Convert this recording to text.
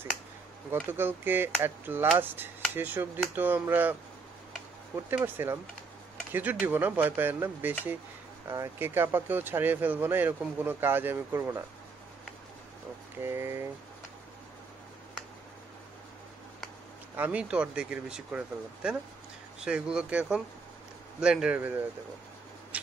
গতকালকে at last শেষ অবধি তো আমরা করতে পারছিলাম। খেজুর দিব না, ভয় পায়েন না, বেশি কেক আপাকেও ছাড়িয়ে ফেলবো না, এরকম কোনো কাজ আমি করব না। ওকে, আমি তো অর্ধেকের বেশি করে ফেললাম, তাই না? সো এগুলোকে এখন ব্লেন্ডারের ভেতরে দেবো।